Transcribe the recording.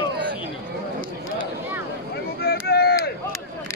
Ajmo, bebe!